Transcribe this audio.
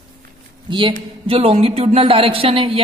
ये जो longitudinal direction है ये।